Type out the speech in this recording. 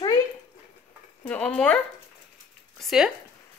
Treat? You want one more? Sit.